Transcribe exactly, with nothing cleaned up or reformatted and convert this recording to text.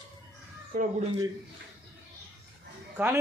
ఇక్కడ గుడి ఉంది. కానీ.